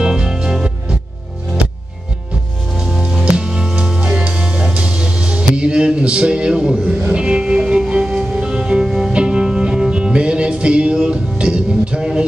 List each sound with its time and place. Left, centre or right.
0.0 s music: centre
3.3 s music: centre
8.8 s music: centre